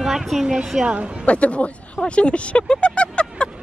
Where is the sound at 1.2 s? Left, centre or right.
Left.